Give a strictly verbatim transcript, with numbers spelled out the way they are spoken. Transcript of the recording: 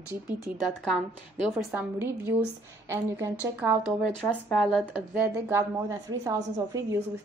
G P T dot com. They offer some reviews, and you can check out over at Trustpilot that they got more than three thousand of reviews with